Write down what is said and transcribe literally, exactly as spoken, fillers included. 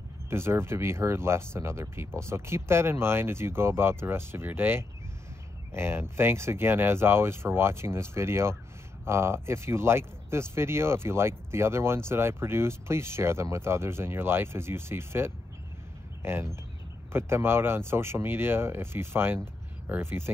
deserve to be heard less than other people. So keep that in mind as you go about the rest of your day. And thanks again, as always, for watching this video. Uh, if you like this video, if you like the other ones that I produce, please share them with others in your life as you see fit, and put them out on social media if you find or if you think.